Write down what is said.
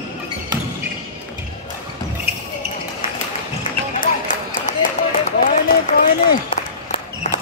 कोई नहीं, कोई नहीं।